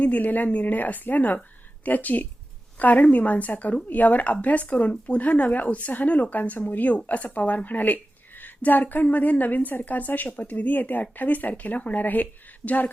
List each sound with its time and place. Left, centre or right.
0.0 s speech: left